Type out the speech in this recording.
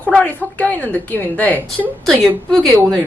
coral이 섞여있는 느낌인데 진짜 예쁘게 오늘.